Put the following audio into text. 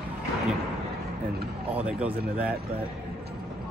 You know, and all that goes into that. But.